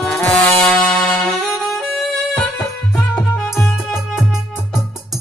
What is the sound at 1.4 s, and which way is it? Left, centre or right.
Music, centre.